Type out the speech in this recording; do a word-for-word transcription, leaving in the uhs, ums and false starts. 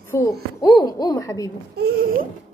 فوق. قوم قوم يا حبيبي.